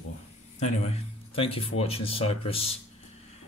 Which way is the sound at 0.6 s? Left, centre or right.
Centre.